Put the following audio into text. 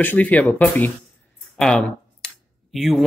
Especially if you have a puppy, you